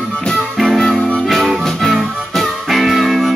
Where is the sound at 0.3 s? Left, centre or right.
Centre.